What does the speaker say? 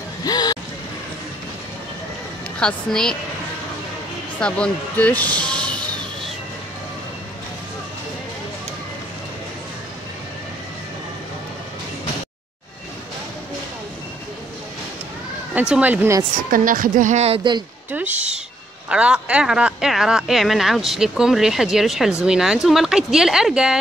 خاصني صابون الدوش. أنتم البنات كناخذ هذا الدوش رائع رائع رائع، ما نعاودش لكم الريحة ديالو شحال زوينة. أنتم لقيت ديال أركان.